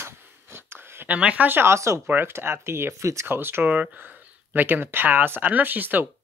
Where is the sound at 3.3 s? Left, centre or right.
Right.